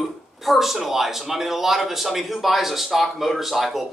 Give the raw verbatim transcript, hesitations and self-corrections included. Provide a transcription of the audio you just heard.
Personalize them. I mean, a lot of us, I mean, who buys a stock motorcycle?